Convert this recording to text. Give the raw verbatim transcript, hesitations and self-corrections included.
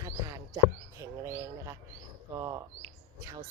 ท่าทางจะแข็งแรงนะคะ ก็ ชาว